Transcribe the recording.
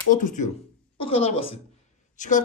Oturtuyorum. Bu kadar basit. Çıkart.